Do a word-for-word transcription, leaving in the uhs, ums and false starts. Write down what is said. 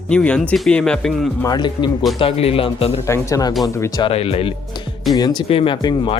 ನೀವು N C P I mapping ಮಾಡ್ಲಿಕ್ಕೆ ನಿಮ್ಗೆ ಗೊತ್ತಾಗಲಿಲ್ಲ ಅಂತಂದರೆ ಟೆನ್ಷನ್ ಆಗುವಂಥ ವಿಚಾರ ಇಲ್ಲ ಇಲ್ಲಿ. ನೀವು N C P I mapping.